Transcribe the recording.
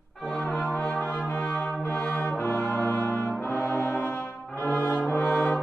(no speech)